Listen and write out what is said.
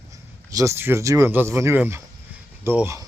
Że stwierdziłem, zadzwoniłem do